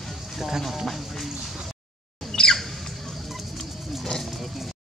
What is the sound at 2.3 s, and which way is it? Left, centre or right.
Squawk, left.